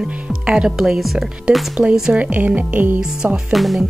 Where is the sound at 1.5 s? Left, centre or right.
Centre; by 3.0 s right.